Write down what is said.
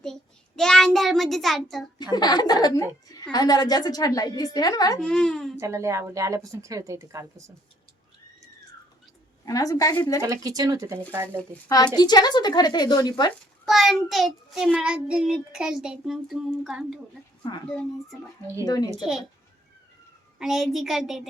ते अंधारमध्ये चालतं. अंधारात नाही, अंधारात जास्त छान लाईट दिसते हा ना बाळा? हम्म. त्याला लय आवडले, आल्यापासून खेळता येते कालपासून. आणि अजून काय घेतलं रे? त्याला किचन होते, त्याने काढलं ते. हा, किचनच होते खरं तर हे दोन्ही पण. पण ते ते मला नीट खेळता येत नव्हतं म्हणून काम ठेवलं. दोन्हीचं पण. हे दोन्हीचं. हे मला हे करता येते.